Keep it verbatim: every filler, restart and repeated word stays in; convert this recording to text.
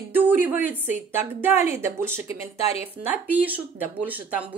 Придуривается и так далее, да больше комментариев напишут, да больше там